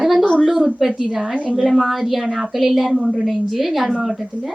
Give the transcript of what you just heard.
அது வந்து உள்ளூர் உற்பத்தி தான். எங்களை மாதிரியான ஆட்கள் எல்லாரும் ஒன்றிணைஞ்சு யாழ் மாவட்டத்தில்.